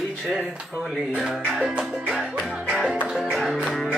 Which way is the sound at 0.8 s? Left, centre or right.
Centre.